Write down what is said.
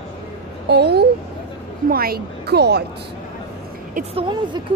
Oh my god. It's the one with the